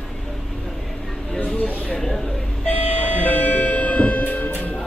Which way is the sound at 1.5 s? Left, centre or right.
Left.